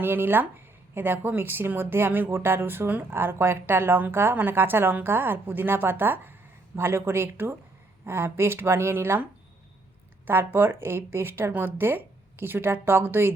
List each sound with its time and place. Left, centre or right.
0.0 s speech: right
10.2 s speech: right